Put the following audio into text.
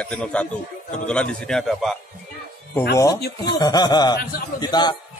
RT 01. Kebetulan di sini ada Pak Bowo. Kita